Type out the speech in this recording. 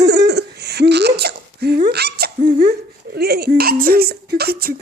아쭈, 아쭈. 우리 연이 아쭈 했어. 아쭈.